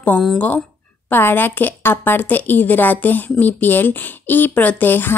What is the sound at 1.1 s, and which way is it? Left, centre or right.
A woman's voice, left.